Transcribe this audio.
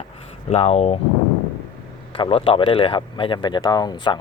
เรา ขับรถต่อไปได้เลยครับ ไม่จำเป็นจะต้องสั่ง